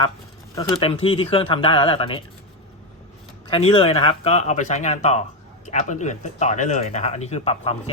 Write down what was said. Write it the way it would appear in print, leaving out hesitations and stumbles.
ก็คือเต็มที่ที่เครื่องทำได้แล้วแหละตอนนี้ แค่นี้เลยนะครับ ก็เอาไปใช้งานต่อแอปอื่นๆต่อได้เลยนะครับ อันนี้คือปรับความเข้ม